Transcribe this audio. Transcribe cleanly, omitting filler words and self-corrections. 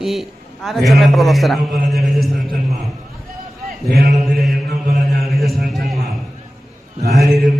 ഈ ആനച്ചമയ പ്രദർശനം. എണ്ണം പറഞ്ഞ ഗജശ്രേഷ്ഠന്മാർ, കേരളത്തിലെ എണ്ണം പറഞ്ഞ ഗജശ്രേഷ്ഠന്മാർ, നാലിലും.